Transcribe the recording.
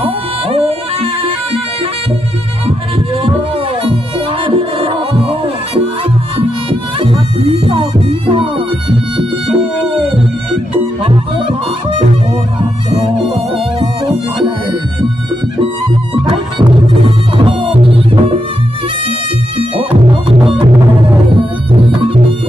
Oh.